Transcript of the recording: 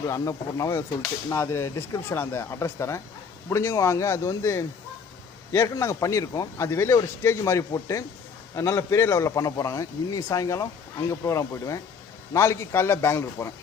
அன்னபூர்ணாவோ சொல்லிட்டு நான் அது டிஸ்கிரிப்ஷனில் அந்த அட்ரஸ் தரேன். முடிஞ்சவங்க வாங்க. அது வந்து ஏற்கனவே நாங்கள் பண்ணியிருக்கோம். அது வெளியே ஒரு ஸ்டேஜ் மாதிரி போட்டு நல்ல பெரிய லெவலில் பண்ண போகிறாங்க. இன்னி சாயங்காலம் அங்கே ப்ரோக்ராம் போயிடுவேன். நாளைக்கு காலைல பெங்களூர் போகிறேன்.